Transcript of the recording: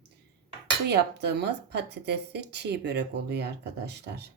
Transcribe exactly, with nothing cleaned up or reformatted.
Bu yaptığımız patatesli çiğ börek oluyor arkadaşlar.